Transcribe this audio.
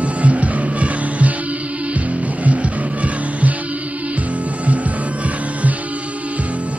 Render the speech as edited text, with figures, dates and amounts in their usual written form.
(no speech)